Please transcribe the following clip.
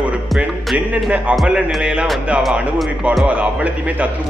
ஒரு பெண் என்னென்ன அவல நிலையெல்லாம் வந்து அவ அனுபவிப்பாளோ அது அவ்வளத்தையுமே தத்ரூப.